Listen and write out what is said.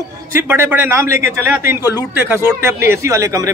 सिर्फ बड़े बड़े नाम लेके चले आते, इनको लूटते खसोटते अपने एसी वाले कमरे।